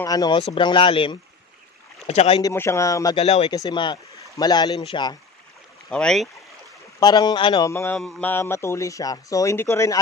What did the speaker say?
Ano, sobrang lalim. At saka hindi mo siya nga magalaw eh kasi malalim siya. Okay? Parang ano, mga matuli siya. So hindi ko rin